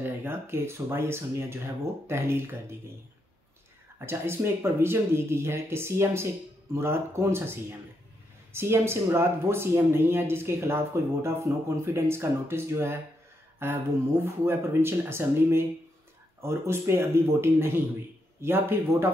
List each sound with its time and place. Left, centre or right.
0.0 s speech: right
4.0 s speech: right
8.5 s speech: right